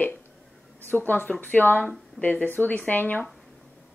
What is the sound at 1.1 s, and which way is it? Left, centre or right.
A woman's voice, left.